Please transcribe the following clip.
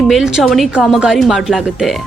ಮೇಲ್ಛಾವಣಿ ಕಾಮಗಾರಿ ಮಾಡಲಾಗುತ್ತೆ.